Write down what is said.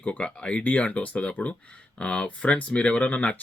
ఒక ఐడియా అంటూ వస్తుంది అప్పుడు. ఫ్రెండ్స్, మీరు ఎవరైనా నాకు